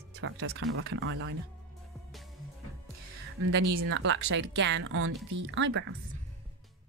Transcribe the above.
To act as kind of like an eyeliner. And then using that black shade again on the eyebrows.